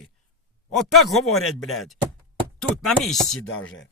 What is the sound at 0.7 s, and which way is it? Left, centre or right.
Speech, centre.